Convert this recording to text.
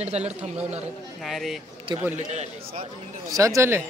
झाल्यावर थांबवणार आहे. नाही रे. ते बोलले 7 झाले.